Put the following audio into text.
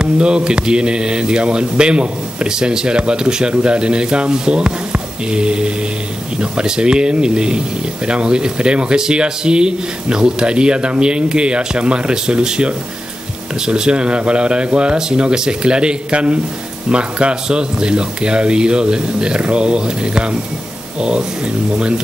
Que tiene, digamos, vemos presencia de la patrulla rural en el campo y nos parece bien y esperemos que siga así. Nos gustaría también que haya más resolución, resolución no es la palabra adecuada, sino que se esclarezcan más casos de los que ha habido de robos en el campo o en un momento.